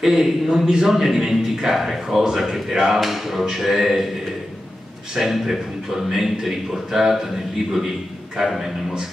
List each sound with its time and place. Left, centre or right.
0.0 s a man's voice: centre
5.1 s a man's voice: centre